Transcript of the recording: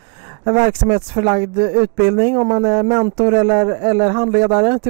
Verksamhetsförlagd utbildning om man är mentor eller handledare till.